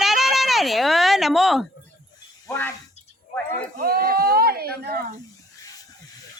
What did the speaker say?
นี่ เออ นะโม โอ้ยเนาะ